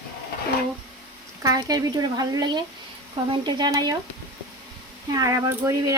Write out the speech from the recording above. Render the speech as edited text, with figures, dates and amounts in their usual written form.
তো কার কার ভিডিওটা ভালো লাগে কমেন্টে জানাইও। হ্যাঁ, আর আমার গরিবের।